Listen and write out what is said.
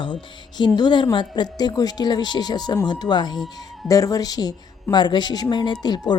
आहोत. हिंदू धर्मात प्रत्येक गोष्टीला विशेष असं महत्त्व आहे. दरवर्षी मार्गशीर्ष महिन्यातील.